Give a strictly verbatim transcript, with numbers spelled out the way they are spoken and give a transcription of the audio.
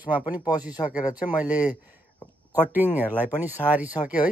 यसमा पनि पसिसकेर चाहिँ मैले कटिङहरूलाई पनि सारिसकेँ है।